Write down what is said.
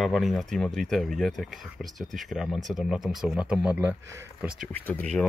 Na té modrý to je vidět, jak prostě ty škrábance tam na tom jsou, na tom madle, prostě už to drželo.